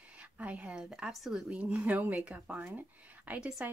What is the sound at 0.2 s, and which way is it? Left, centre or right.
Speech, centre.